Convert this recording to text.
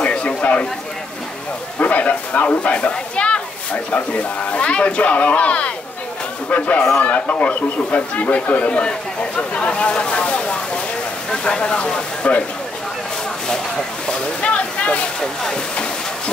给先招一500的，拿500的，来，小姐来，一份就好了哈，一份就好了，来帮我数数看几位客人们。对。